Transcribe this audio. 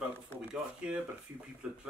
About before we got here, but a few people had played.